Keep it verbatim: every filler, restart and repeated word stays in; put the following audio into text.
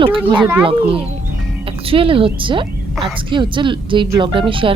লক্ষ্মী পুজোর ব্লগ নিয়ে। অ্যাকচুয়ালি হচ্ছে আজকে হচ্ছে যেই ব্লগটা আমি শেয়ার।